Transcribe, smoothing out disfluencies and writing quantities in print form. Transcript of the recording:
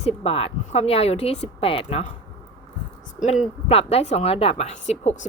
10 บาท ความยาวอยู่ที่ 18 เนาะ มันปรับได้ 2 ระดับอ่ะ 16